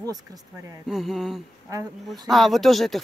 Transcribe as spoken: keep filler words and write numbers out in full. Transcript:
Воск растворяет. Угу. А, больше А, вот тоже это.